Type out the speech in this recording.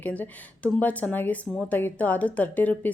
ಏಕೆಂದರೆ ತುಂಬ ಚೆನ್ನಾಗಿ ಸ್ಮೂತಾಗಿತ್ತು. ಅದು 30 ರುಪೀಸ್.